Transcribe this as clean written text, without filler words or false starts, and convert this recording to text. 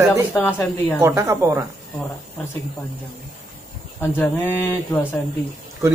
Setengah sentian. Kotak apa ora? Ora, persegi panjang. Panjangnya 2 cm.